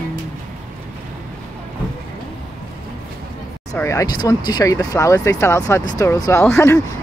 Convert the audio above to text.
Sorry, I just wanted to show you the flowers they sell outside the store as well.